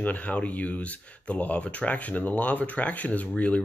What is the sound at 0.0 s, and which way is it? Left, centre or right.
Speech, left.